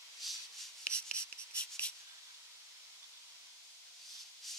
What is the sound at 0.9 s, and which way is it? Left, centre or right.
Writing, centre.